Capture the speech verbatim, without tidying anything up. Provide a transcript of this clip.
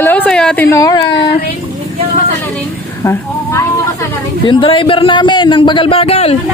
Hello sa'yo, Ate Nora. Ha? Yung driver namin, ng bagal-bagal.